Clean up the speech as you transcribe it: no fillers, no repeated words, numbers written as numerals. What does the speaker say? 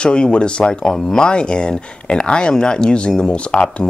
Show you what it's like on my end, and I am not using the most optimal